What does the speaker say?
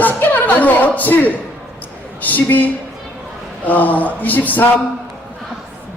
쉽게 말하면 안 돼요. 번호 7, 12, 23.